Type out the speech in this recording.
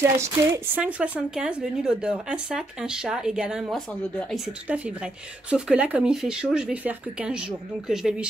J'ai acheté 5,75 le nul odeur. Un sac, un chat égale un mois sans odeur. Et c'est tout à fait vrai. Sauf que là, comme il fait chaud, je vais faire que 15 jours. Donc, je vais lui